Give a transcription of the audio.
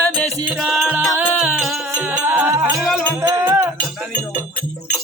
பேசுறாளா. வந்து.